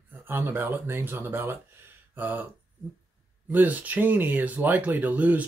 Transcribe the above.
on the ballot, names on the ballot. Liz Cheney is likely to lose